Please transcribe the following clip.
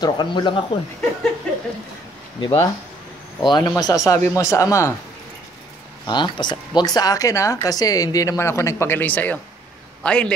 Strokan mo lang ako eh. Di ba? O ano masasabi mo sa ama? Ha? Wag sa akin ha, kasi hindi naman ako nagpagaling sa iyo. Ay, hindi.